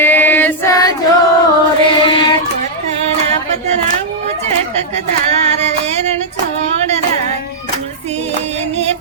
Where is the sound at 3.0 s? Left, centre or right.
Right.